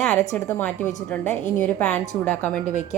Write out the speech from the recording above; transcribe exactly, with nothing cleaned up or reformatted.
അരച്ചെടുത്ത് മാറ്റി വെച്ചിട്ടുണ്ട്. ഇനി ഒരു പാൻ ചൂടാക്കാൻ വേണ്ടി വെക്കുക.